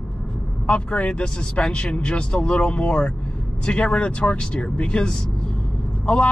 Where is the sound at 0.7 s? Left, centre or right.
Left.